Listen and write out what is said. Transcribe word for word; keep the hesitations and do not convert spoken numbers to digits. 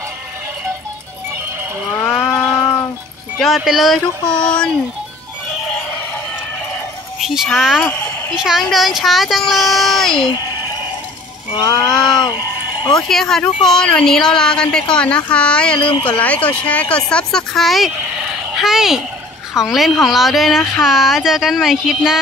ว้าวสุดยอดไปเลยทุกคน พี่ช้างพี่ช้างเดินช้าจังเลย ว้าวโอเคค่ะทุกคนวันนี้เราลากันไปก่อนนะคะอย่าลืมกดไลค์กดแชร์กด subscribe ให้ของเล่นของเราด้วยนะคะเจอกันใหม่คลิปหน้า